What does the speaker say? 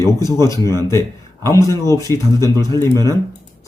여기서가 중요한데 아무 생각 없이 단수된 돌 살리면은.